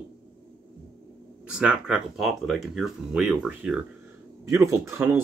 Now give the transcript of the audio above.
Snap, crackle, pop that I can hear from way over here. Beautiful tunnels.